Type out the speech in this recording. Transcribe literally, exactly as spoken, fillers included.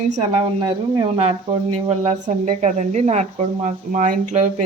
Friends, ఎలా ఉన్నారు? మేము నాటుకోడిని వల్ల సండే కదండి, నాటుకోడి మా మా ఇంట్లో.